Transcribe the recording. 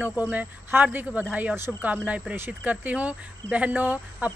को मैं हार्दिक बधाई और शुभकामनाएं प्रेषित करती हूँ। बहनों,